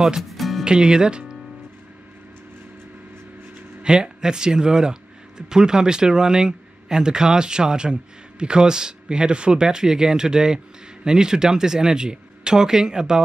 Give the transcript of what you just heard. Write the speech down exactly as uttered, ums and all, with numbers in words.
Hot. Can you hear that? Yeah, that's the inverter. The pool pump is still running and the car is charging because we had a full battery again today and I need to dump this energy. Talking about